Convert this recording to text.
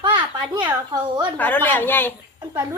ป้าปลาเนี่ยเขาเอิ้น ปลาโดนแล้วใหญ่ อันปลา